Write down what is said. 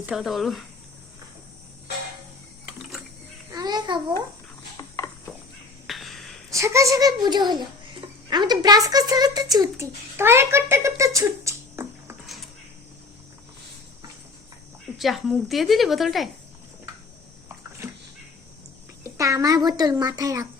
মিথ্যা কথা বলবো। আমি খাবো। সকাল সকাল পুজো হলো। আমি তো ব্রাশ করতে করতে ছুটছি, টয়লেট করতে করতে ছুটছি। যা, মুখ দিয়ে দিলি বোতলটায়। এটা আমার বোতল, মাথায় রাখবো।